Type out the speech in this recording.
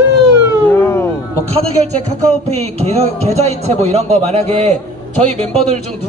뭐 카드 결제, 카카오페이, 계좌이체 뭐 이런 거 만약에 저희 멤버들 중.